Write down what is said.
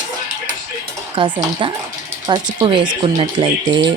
కాసంత పసుపు వేసుకున్నట్లయితే.